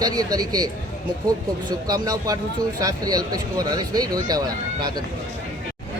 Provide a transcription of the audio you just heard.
આચાર્ય તરીકે હું ખૂબ ખૂબ શુભકામનાઓ પાઠવું છું. શાસ્ત્રી અલ્પેશ કુમાર હરેશભાઈ, રોહિટાવાળા, રાધનપુર.